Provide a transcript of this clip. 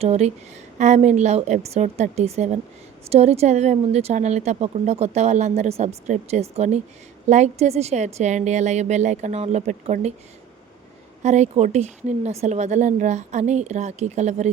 Story I'm in love episode 37. Story చదివే ముందు ఛానల్ని తప్పకుండా కొత్త వాళ్ళందరూ సబ్స్క్రైబ్ చేసుకొని లైక్ చేసి షేర్ చేయండి. అలాగే బెల్ ఐకాన్ ఆన్లో పెట్టుకోండి. అరే కోటి, నిన్ను అసలు వదలనురా అని రాఖీ.